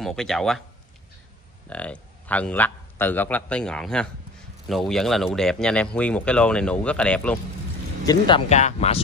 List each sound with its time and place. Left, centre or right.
0.0 s speech: centre
1.7 s a man's voice: centre
8.0 s speech: centre